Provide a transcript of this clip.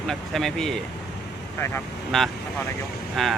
นะใช่ไหมพี่ ใช่ครับ นะ นครนายก